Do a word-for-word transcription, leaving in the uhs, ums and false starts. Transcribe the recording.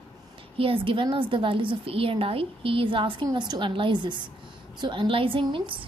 He has given us the values of E and I. He is asking us to analyze this. So analyzing means